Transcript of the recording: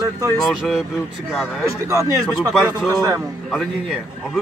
To jest... Może był cyganem. Już wygodnie jest być patriotą każdemu. Ale nie, nie. On był